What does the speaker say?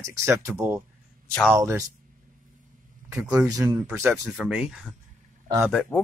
Acceptable childish conclusion, perception for me. But we're